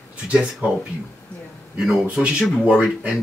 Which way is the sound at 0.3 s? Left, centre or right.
Centre.